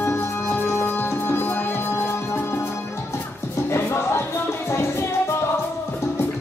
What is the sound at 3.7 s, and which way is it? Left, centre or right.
Music, left.